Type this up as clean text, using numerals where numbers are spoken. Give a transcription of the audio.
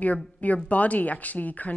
Your body actually kind